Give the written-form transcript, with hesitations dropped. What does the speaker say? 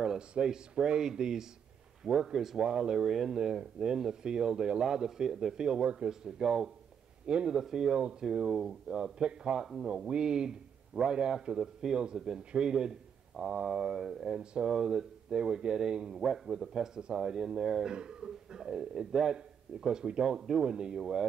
They sprayed these workers while they were in the field. They allowed the field workers to go into the field to pick cotton or weed right after the fields had been treated, and so that they were getting wet with the pesticide in there. And that, of course, we don't do in the U.S.